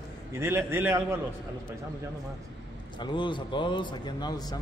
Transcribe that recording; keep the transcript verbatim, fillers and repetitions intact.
Y dile, dile algo a los, a los paisanos ya nomás. Saludos a todos, aquí andamos.